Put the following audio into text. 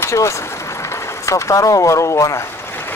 Получилось со второго рулона.